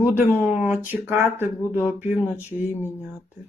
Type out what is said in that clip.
Будемо чекати, буду опівночі її міняти.